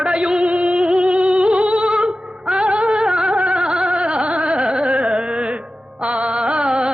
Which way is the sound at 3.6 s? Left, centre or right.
Right.